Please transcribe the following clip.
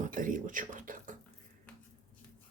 На тарілочку так.